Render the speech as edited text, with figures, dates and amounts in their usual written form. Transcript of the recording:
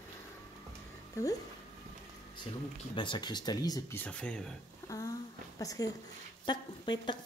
T'as vu? C'est l'eau qui, ben, ça cristallise et puis ça fait. Ah, parce que ទឹកពេលទឹក។